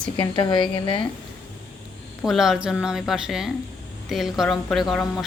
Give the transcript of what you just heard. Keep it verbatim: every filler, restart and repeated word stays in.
চিকেনটা হয়ে গেলে পোলাওর জন্য আমি পাশে তেল গরম করে গরম মশলা।